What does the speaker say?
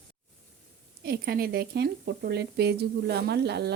এখানে দেখেন পটলের পেঁয়াজগুলো আমার লাল।